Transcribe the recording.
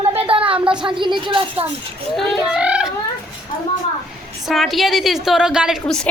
পেতাম না, আমরা সাঁটিয়ে নিয়ে চলে আসতাম। আর মামা সাঁটিয়ে দিতিস, তোর গালের খুব।